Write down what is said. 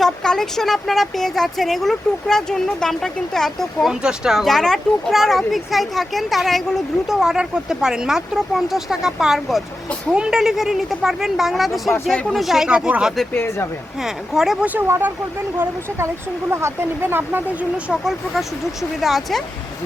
সব কালেকশন আপনারা পেয়ে যাচ্ছেন। এগুলো টুকরার জন্য দামটা কিন্তু এত কম। 50 টাকা। যারা টুকরার অপেক্ষায় থাকেন তারা এগুলো দ্রুত অর্ডার করতে পারেন। মাত্র 50 টাকা পার গজ। হোম ডেলিভারি নিতে পারবেন বাংলাদেশের যে কোনো জায়গা থেকে। কাপড় হাতে পেয়ে যাবেন। হ্যাঁ, ঘরে বসে অর্ডার করবেন, ঘরে বসে কালেকশনগুলো হাতে নেবেন। আপনাদের জন্য সকল প্রকার সুযোগ সুবিধা আছে।